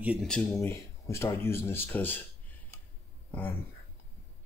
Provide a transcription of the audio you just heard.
Get into when we start using this, because